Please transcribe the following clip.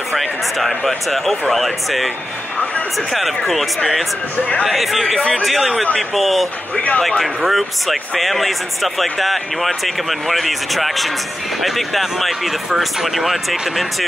Frankenstein, but overall I'd say it's a kind of cool experience. If you're dealing with people like in groups, like families and stuff like that, and you want to take them in one of these attractions, I think that might be the first one you want to take them into.